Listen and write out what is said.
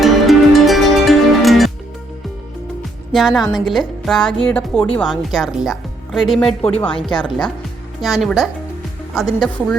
ഞാനാണെങ്കിൽ റാഗിയുടെ പൊടി വാങ്ങിക്കാറില്ല, റെഡിമെയ്ഡ് പൊടി വാങ്ങിക്കാറില്ല. ഞാനിവിടെ അതിന്റെ ഫുൾ